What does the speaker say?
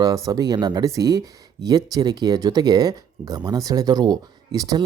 ಸಭೆಯನ್ನು ನಡೆಸಿ ಎಚ್ಚರಿಕೆಯ ಜೊತೆಗೆ ಗಮನ ಸೆಳೆದರು. ಇಷ್ಟೆಲ್ಲ.